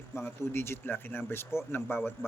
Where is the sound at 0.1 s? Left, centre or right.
Left.